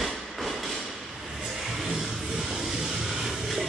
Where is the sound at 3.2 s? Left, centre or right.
Centre.